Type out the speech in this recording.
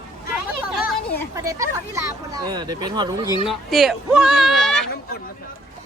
ประเด็นเป็นของอีลาพุ่นละ เออเดี๋ยวเป็นหอดลุงยิงเนาะ เดี๋ยวว้า น้ำกลน